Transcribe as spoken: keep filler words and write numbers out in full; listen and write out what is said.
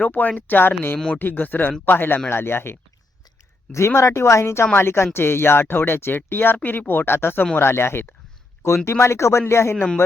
Point चारने मोठी घसरण पाहायला मिळाली आहे. झी मराठी वाहिनीच्या मालिकांचे या आठवड्याचे T R P report आता समोर आले आहेत. कोणती मालिका बनली आहे नंबर?